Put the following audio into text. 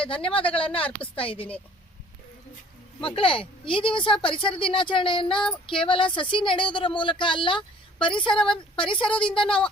ಧನ್ಯವಾದಗಳನ್ನು ಅರ್ಪಿಸ್ತಾ ಇದ್ದೀನಿ. ಮಕ್ಕಳೇ, ಈ ದಿವಸ ಪರಿಸರ ದಿನಾಚರಣೆಯನ್ನ ಕೇವಲ ಸಸಿ ನೆಡುವುದರ ಮೂಲಕ ಅಲ್ಲ, ಪರಿಸರದಿಂದ ನಾವು.